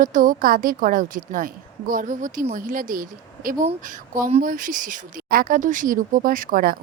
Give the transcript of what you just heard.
ব্রত কাদের করা উচিত নয়? গর্ভবতী মহিলাদের এবং কম বয়সী শিশুদের। একাদশীর উপবাস করা।